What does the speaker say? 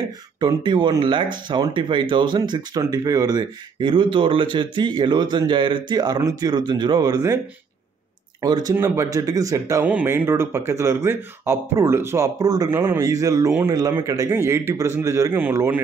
21,75,625 வருது. 21,75,625 ரூபா வருது. ஒரு சின்ன பட்ஜெட்டுக்கு செட் ஆகும். மெயின் ரோடு பக்கத்தில் இருக்குது. Approval. So approval இருக்கனால நம்ம ஈஸியாக லோன் எல்லாமே கிடைக்கும். 80% வரைக்கும் நம்ம லோன்.